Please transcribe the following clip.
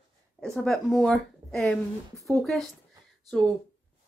It's a bit more focused. So.